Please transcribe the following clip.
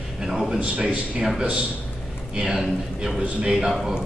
An open space campus, and it was made up of